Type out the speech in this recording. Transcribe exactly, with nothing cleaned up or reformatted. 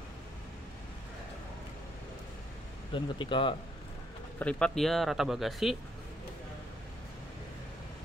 Dan ketika terlipat dia rata bagasi.